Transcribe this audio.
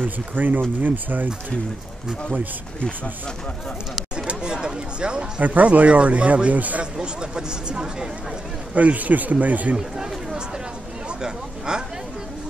There's a crane on the inside to replace pieces. I probably already have this, but it's just amazing. Да. А?